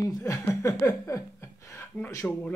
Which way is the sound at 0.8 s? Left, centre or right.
Left.